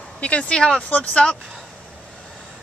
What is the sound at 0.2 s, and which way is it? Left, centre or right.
Speech, left.